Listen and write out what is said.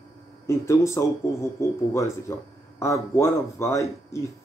Então Saul convocou o povo, olha isso aqui, ó. Agora vai e